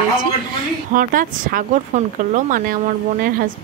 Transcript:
হঠাৎ সাগর ফোন করলো, মানে আমার বোনের হাজব্যান্ড।